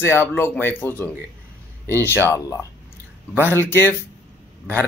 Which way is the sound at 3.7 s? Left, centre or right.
Left.